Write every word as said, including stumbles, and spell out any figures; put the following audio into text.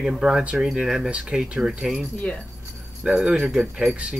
And Bronson Reed and M S K to retain. Yeah. Those are good picks.